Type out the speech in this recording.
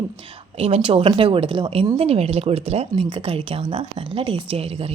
Even ചോറിന്റെ കൂട്ടത്തിലോ എന്തിന് വേണമെങ്കിലും കൂട്ടത്തിൽ നിങ്ങൾക്ക് കഴിക്കാവുന്ന നല്ല ടേസ്റ്റിയായൊരു കറി.